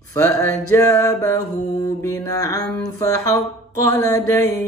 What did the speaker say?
فأجابه بنعم فحق لديه.